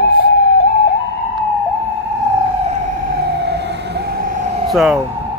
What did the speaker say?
So.